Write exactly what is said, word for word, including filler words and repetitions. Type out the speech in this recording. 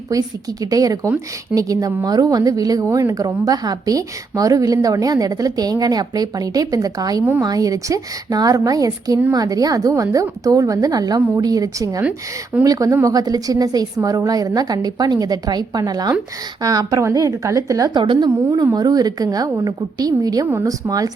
போய் சிக்கிக்கிட்டே இருக்கும். இன்றைக்கி இந்த மரு வந்து விழுகவும் எனக்கு ரொம்ப ஹாப்பி. மரு விழுந்த உடனே அந்த இடத்துல தேங்காய் எண்ணெய் அப்ளை பண்ணிவிட்டு இப்போ இந்த காயமும் ஆயிருச்சு. நார்மலாக என் ஸ்கின் மாதிரியே அதுவும் வந்து தோல் வந்து நல்லா மூடிருச்சுங்க. உங்களுக்கு வந்து முகத்தில் சின்ன சைஸ் மருவெலாம் இருந்தால் கண்டிப்பாக நீங்கள் இதை ட்ரை பண்ணலாம். அப்புறம் வந்து எனக்கு கழுத்தில் தொடர்ந்து மூணு மரு இருக்குங்க. ஒன்று குட்டி, மீடியம், ஒன்று ஸ்மால்.